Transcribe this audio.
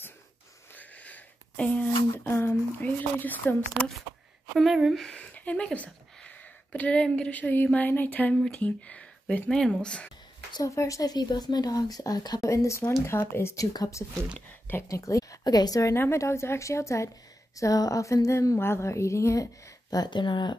And I usually just film stuff from my room and makeup stuff. But today I'm going to show you my nighttime routine with my animals. So first I feed both my dogs a cup. In this one cup is 2 cups of food, technically. Okay, so right now my dogs are actually outside, so I'll film them while they're eating it, but they're not out.